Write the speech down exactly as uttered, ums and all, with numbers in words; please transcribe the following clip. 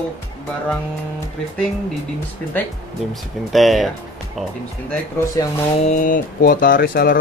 Barang thrifting di Dims Fintech. Dims Fintech. Ya. Oh. Dims Fintech. Terus yang mau kuota reseller.